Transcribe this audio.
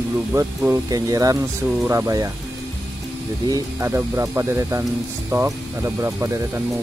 Bluebird Full Kenjeran Surabaya. Jadi ada berapa deretan stok, ada berapa deretan